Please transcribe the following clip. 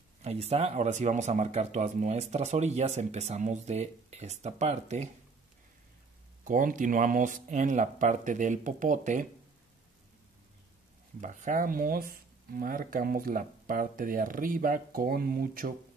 Ahí está, ahora sí vamos a marcar todas nuestras orillas. Empezamos de esta parte, continuamos en la parte del popote, bajamos, marcamos la parte de arriba con mucho